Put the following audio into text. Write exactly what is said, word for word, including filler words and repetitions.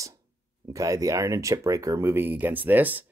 Okay, the iron and chip breaker moving against this.